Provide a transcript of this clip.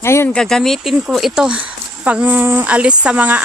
Ngayon, gagamitin ko ito pang alis sa mga